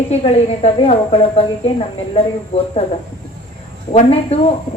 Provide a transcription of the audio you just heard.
ಬೇಡಿಕೆಗಳೇನಿದಾವೆ ಅವುಗಳ ಬಗೆಗೆ ನಮ್ಮೆಲ್ಲರಿಗೂ ಗೊತ್ತದ. ಒಂದನೇದು.